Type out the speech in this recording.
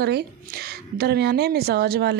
करें। दरमियाने मिजाज वाले।